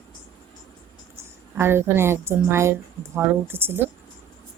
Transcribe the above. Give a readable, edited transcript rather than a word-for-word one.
আর ওখানে একজন মায়ের ভরও উঠেছিল।